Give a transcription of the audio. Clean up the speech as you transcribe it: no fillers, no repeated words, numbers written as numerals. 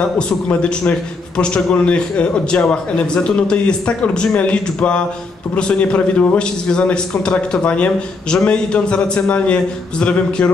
Usług medycznych w poszczególnych oddziałach NFZ-u. No to jest tak olbrzymia liczba po prostu nieprawidłowości związanych z kontraktowaniem, że my idąc racjonalnie w zdrowym kierunku,